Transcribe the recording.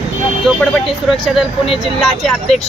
झोपडपट्टी सुरक्षा दल पुणे जिल्ह्याचे अध्यक्ष.